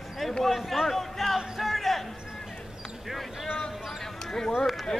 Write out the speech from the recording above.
Hey, boys, gotta go down, turn it! Good work.